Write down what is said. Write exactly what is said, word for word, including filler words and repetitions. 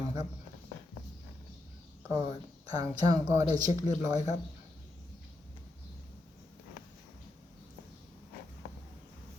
ครับ ก็ทางช่างก็ได้เช็คเรียบร้อยครับ